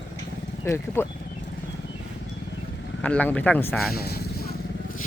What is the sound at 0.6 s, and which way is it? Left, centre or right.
Speech, centre.